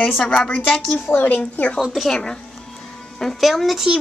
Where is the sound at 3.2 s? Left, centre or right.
Centre.